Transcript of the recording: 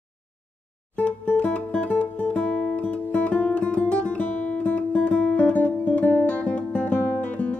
(no speech)